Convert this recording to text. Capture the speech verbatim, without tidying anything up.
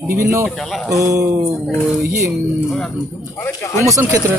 ᱵᱤᱵᱷᱤᱱᱱᱚ ᱤᱭᱟᱹ ᱯᱨᱚᱢᱳᱥᱚᱱ ᱠᱷᱮᱛᱨᱮ।